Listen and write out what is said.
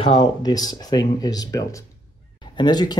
How this thing is built. And as you can